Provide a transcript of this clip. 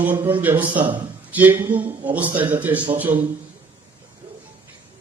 বন্টন ব্যবস্থা যে কোনো অবস্থায় যাতে সচল।